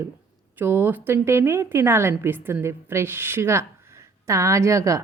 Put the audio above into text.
చూస్తుంటేనే తినాలనిపిస్తుంది, ఫ్రెష్గా తాజాగా.